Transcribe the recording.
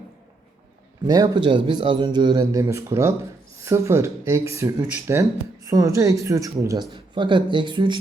Ne yapacağız biz? Az önce öğrendiğimiz kural 0 eksi 3'ten sonucu eksi 3 bulacağız. Fakat eksi 3